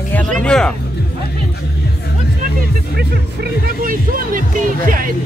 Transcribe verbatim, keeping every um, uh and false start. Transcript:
Не. Вот смотрите, с прифронтовой зоны приезжает.